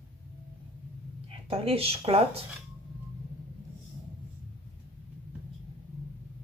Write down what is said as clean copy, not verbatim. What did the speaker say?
نحط عليه الشوكولات.